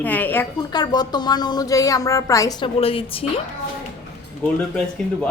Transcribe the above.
হ্যাঁ, এখনকার বর্তমান অনুযায়ী আমরা প্রাইসটা বলে দিচ্ছি। গোল্ডের প্রাইস কিন্তু।